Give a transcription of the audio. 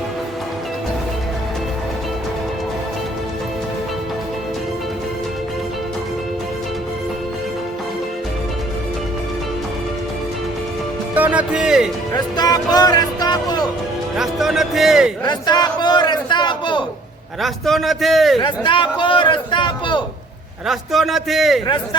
રસ્તો નથી. રસ્તો આપો, રસ્તો આપો. રસ્તો નથી. રસ્તા આપો, રસ્તા આપો. રસ્તો નથી. રસ્તા આપો, રસ્તા આપો. રસ્તો નથી. રસ્તા.